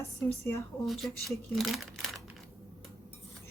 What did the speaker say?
Simsiyah olacak şekilde.